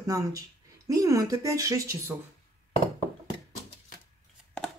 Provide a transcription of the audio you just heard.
На ночь. Минимум это 5-6 часов.